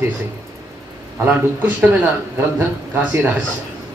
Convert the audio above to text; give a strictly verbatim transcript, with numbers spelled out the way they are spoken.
చేశాయి. అలాంటి ఉత్కృష్టమైన గ్రంథం కాశీ రహస్యం.